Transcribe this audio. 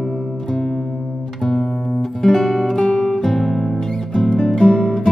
(no speech)